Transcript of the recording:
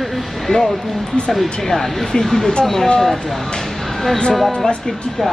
No, ke utlwisa material e fekile too much that one. So batho ba skeptical.